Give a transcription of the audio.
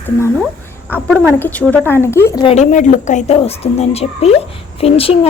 అప్పుడు మనకి చూడటానికి రెడీమేడ్ లుక్ అయితే వస్తుందని చెప్పి ఫినిషింగ్.